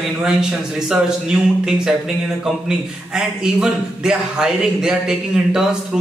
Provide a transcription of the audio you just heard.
Inventions, research, new things happening in a company, and even they are hiring, they are taking interns through.